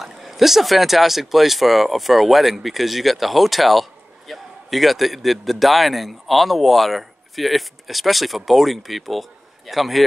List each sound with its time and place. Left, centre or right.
0.0 s speech: centre